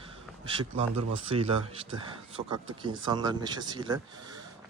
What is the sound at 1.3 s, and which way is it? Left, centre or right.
Speech, centre.